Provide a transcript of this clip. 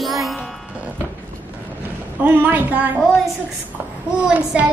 Oh my god. Oh, this looks cool inside.